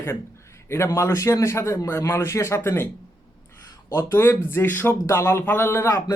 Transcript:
দেখেন, এটা মালয়েশিয়ার সাথে নেই। অতএব যেসব দালাল ফালালেরা আপনি